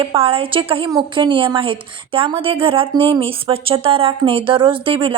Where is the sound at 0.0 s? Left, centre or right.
Right.